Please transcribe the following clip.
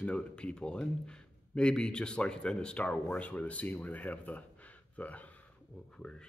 To know the people, and maybe just like at the end of Star Wars, where the scene where they have the where